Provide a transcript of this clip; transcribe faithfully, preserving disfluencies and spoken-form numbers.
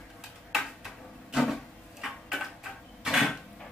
(no speech)